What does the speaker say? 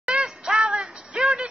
This challenge, you need